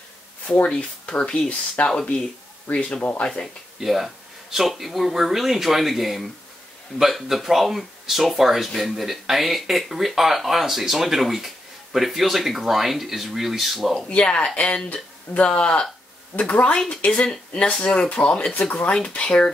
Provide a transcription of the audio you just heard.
40 per piece. That would be reasonable, I think. Yeah. So we're really enjoying the game, but the problem so far has been that honestly, it's only been a week, but it feels like the grind is really slow. Yeah, and the grind isn't necessarily a problem. It's the grind paired